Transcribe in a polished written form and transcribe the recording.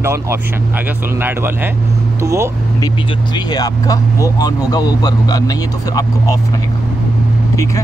Down option, अगर solenoid वाल है तो वो डीपी जो 3 है आपका वो ऑन होगा, वो ऊपर होगा, नहीं तो फिर आपको ऑफ रहेगा, ठीक है।